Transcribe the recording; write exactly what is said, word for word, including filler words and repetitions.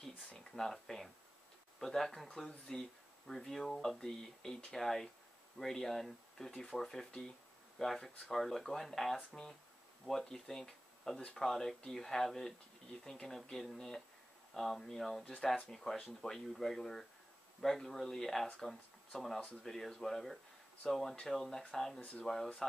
Heatsink, not a fan. But that concludes the review of the A T I Radeon fifty-four fifty graphics card. But go ahead and ask me what you think of this product. Do you have it? Are you thinking of getting it? Um, you know, just ask me questions what you would regular, regularly ask on someone else's videos, whatever. So until next time, this is Wireless Hot.